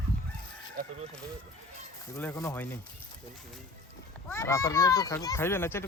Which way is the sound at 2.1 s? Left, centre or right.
Centre.